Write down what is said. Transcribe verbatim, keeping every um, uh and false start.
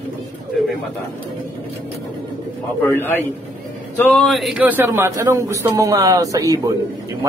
Ito may mata. Mga pearl eye. So, ikaw Sir Matt, anong gusto mo nga sa ibon? Yung